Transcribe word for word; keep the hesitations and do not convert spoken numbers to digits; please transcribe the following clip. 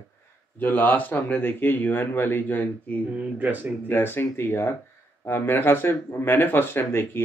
जो लास्ट हमने देखी है यूएन वाली, जो इनकी ड्रेसिंग थी। ड्रेसिंग थी यार, अ, मेरे ख्याल से मैंने फर्स्ट टाइम देखी।